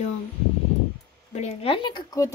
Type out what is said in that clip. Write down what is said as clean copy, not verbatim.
Блин, реально какой-то.